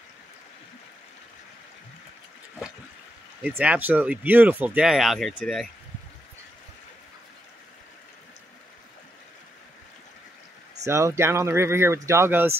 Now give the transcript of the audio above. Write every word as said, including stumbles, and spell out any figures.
It's absolutely beautiful day out here today. So down on the river here with the doggos.